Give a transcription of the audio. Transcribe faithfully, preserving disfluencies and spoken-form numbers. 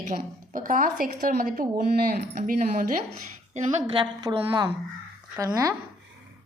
இப்போ காஸ் எக்ஸோட மதிப்பு ஒன்று அப்படின்னும் போது இது நம்ம கிராஃப் போடுவோமா? பாருங்கள்.